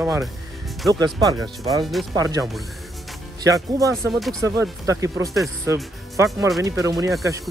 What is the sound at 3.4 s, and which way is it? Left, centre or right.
Speech, centre.